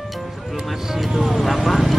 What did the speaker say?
Sebelum Mas itu apa?